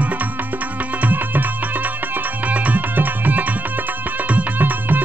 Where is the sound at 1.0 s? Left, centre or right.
Right.